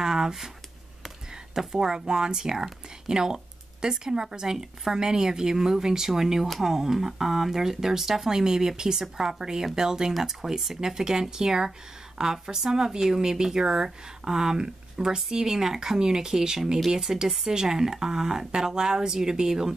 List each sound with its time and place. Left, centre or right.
0.0 s a sound: centre
1.0 s speech: centre
10.1 s speech: centre